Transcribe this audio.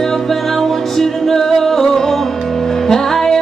And I want you to know I